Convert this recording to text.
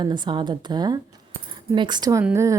அந்த சாதத்தை. நெக்ஸ்ட்டு வந்து.